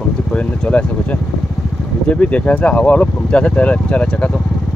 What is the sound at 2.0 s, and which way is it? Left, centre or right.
Speech, centre.